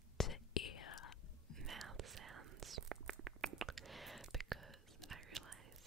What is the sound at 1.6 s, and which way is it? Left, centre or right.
Whispering, right.